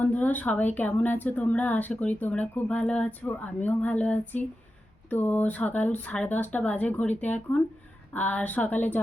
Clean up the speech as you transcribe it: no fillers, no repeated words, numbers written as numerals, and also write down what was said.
বন্ধুরা, সবাই কেমন আছো তোমরা? আশা করি তোমরা খুব ভালো আছো, আমিও ভালো আছি। তো সকাল 10:30 বাজে ঘড়িতে এখন। আর সকালে।